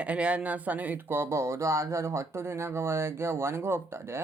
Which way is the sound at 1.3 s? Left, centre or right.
Right.